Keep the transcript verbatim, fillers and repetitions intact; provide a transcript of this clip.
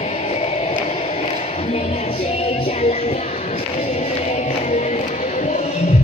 내가 제일 잘 나가. 제일 잘 나가.